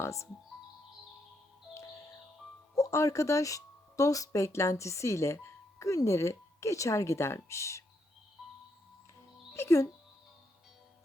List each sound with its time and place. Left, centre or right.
0.0 s speech: left
2.7 s speech: left
8.4 s music: centre
9.6 s speech: left